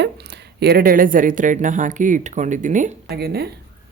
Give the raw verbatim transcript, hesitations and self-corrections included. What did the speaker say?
ಎರಡೆಳೆ ಜರಿ ಥ್ರೆಡ್ನ ಹಾಕಿ ಇಟ್ಕೊಂಡಿದ್ದೀನಿ. ಹಾಗೆಯೇ.